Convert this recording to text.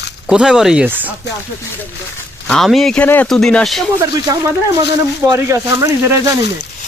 কোথায় বাড়ি গেছে? আমি এখানে এতদিন আসি। মজার বিষয়, আমাদের অ্যামাজনে বড়ি গাছ আমরা নিজেরাই জানি না।